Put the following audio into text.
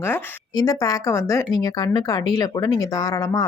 இந்த பேக்கை வந்து நீங்கள் கண்ணுக்கு அடியில் கூட நீங்கள் தாராளமாக.